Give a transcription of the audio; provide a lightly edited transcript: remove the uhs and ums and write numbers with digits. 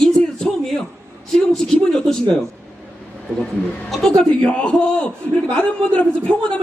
인생에서 처음이에요. 지금 혹시 기분이 어떠신가요? 똑같은데요. 아, 똑같아요. 이야, 이렇게 많은 분들 앞에서 평온함을.